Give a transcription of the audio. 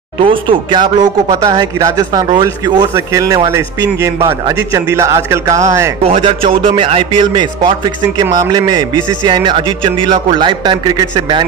दोस्तों, क्या आप लोगों को पता है कि राजस्थान रॉयल्स की ओर से खेलने वाले स्पिन गेंदबाज अजीत चंदीला आजकल कहाँ है? 2014 में आईपीएल में स्पॉट फिक्सिंग के मामले में बीसीसीआई ने अजीत चंदीला को life time cricket से बैन।